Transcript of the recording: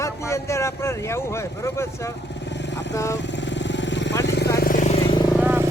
ની અંદર આપણે રહેવું હોય, બરોબર છે? આપણે પપ્પાની જ વાત કરીએ.